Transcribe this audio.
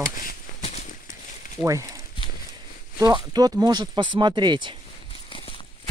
Ой, то тот может посмотреть.